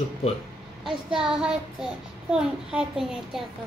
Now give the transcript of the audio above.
っぽい。明日早く、今日早く寝ちゃうから。